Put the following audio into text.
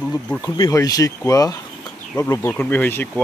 Borkhun bi hoise koa. Olop olop borkhun bi hoise koa.